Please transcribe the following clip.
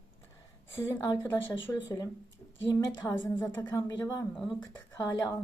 Sizin arkadaşlar şöyle söyleyeyim. Giyinme tarzınıza takan biri var mı? Onu kale almayın.